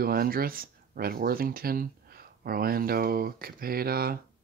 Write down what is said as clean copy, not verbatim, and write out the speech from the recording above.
Landreth, Red Worthington, Orlando Cepeda.